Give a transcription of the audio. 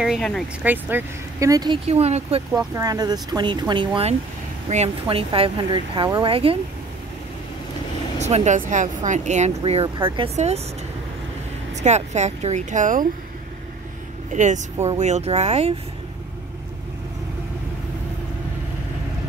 Henricks Chrysler. Going to take you on a quick walk around of this 2021 Ram 2500 Power Wagon. This one does have front and rear park assist. It's got factory tow. It is four-wheel drive.